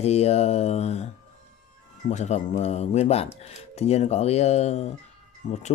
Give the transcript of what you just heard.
Thì một sản phẩm nguyên bản, tuy nhiên có cái một chút.